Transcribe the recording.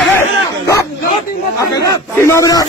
सीमा।